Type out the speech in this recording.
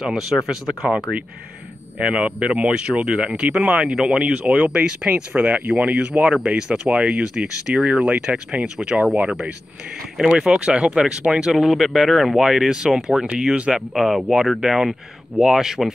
On the surface of the concrete, and a bit of moisture will do that. And keep in mind, you don't want to use oil-based paints for that. You want to use water-based. That's why I use the exterior latex paints, which are water-based. Anyway, folks, I hope that explains it a little bit better and why it is so important to use that watered-down wash when